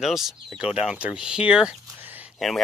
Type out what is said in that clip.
That go down through here, and we